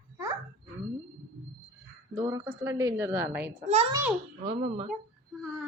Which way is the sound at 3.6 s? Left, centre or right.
Right.